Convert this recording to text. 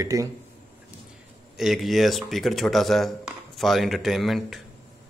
एक ये स्पीकर छोटा सा फॉर एंटरटेनमेंट।